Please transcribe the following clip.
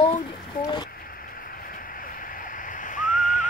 Old boy.